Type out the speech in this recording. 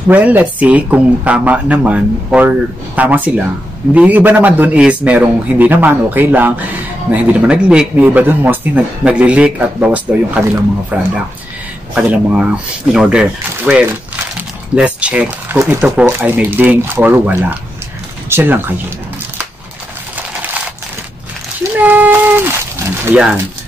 Well, let's see kung tama naman or tama sila. Hindi, yung iba naman dun is merong hindi naman, okay lang, na hindi naman nag-leak. May iba dun mostly nagli-leak at bawas daw yung kanilang mga product, kanilang mga in-order. Well, let's check kung ito po ay may link or wala. Diyan lang kayo. Ayan. Ayan.